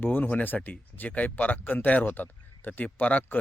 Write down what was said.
भवन होण्यासाठी जे काही परागकण तयार होतात, तर ते परागकण.